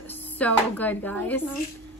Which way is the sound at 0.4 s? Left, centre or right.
Centre.